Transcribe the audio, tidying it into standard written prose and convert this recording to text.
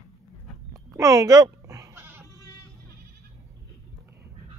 Come on, goat.